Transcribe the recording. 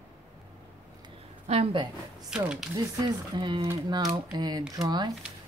I'm back. So this is now dry.